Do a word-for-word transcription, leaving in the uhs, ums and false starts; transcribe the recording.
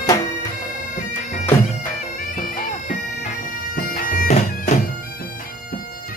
(no speech)